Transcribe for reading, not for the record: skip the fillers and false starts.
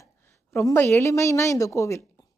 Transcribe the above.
ரொம்ப எளிமைனா இந்த கோவில்.